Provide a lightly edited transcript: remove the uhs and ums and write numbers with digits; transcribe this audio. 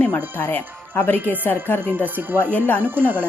ಮಾಡುತ್ತಾರೆ. ಅವರಿಗೆ ಸರ್ಕಾರದಿಂದ ಸಿಗುವ ಎಲ್ಲ ಅನುಕೂಲಗಳನ್ನು.